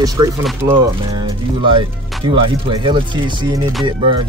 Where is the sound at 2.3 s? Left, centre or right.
Centre.